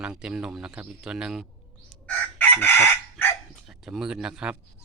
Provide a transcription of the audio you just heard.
ลังเต็มหนุ่มนะครับ อีกตัวหนึ่ง นะครับ อาจจะมืดนะครับ